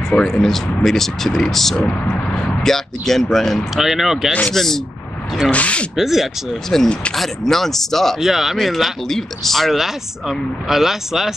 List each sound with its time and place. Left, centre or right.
0.1 s speech: centre
4.5 s speech: centre
5.5 s speech: left
5.9 s speech: centre
6.7 s speech: centre
8.2 s speech: centre